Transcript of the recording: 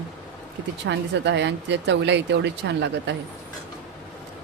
किती छान दिसत आहे आणि तिच्या चवीलाही तेवढीच छान लागत आहे.